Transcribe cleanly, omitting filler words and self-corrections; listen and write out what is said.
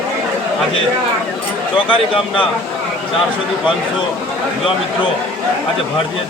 આજે ચોકારી ગામના 400થી 500 યુવા મિત્રો આજે ભારતીય